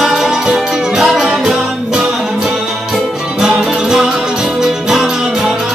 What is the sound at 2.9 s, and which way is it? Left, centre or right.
Music, centre.